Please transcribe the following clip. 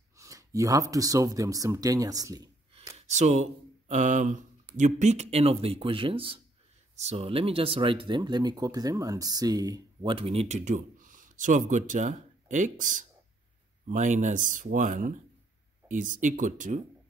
You have to solve them simultaneously. So you pick any of the equations. So let me just write them. Let me copy them and see what we need to do. So I've got x minus 1 is equal to